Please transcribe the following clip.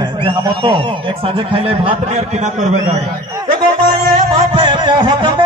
जे हम तो एक साँझे खाइले भात नहीं और किना करबे गाड़ी। एगो माये बापे बहुत।